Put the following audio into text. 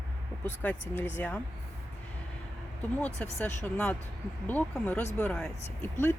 Опускатися нельзя. Тому це все, що над блоками, розбирається. І плити.